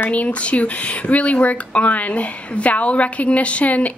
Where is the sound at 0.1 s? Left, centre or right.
Left.